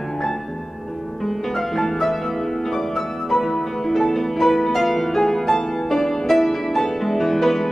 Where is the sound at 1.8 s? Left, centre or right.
Centre.